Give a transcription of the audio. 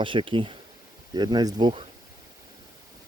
Pasieki. Jednej z dwóch.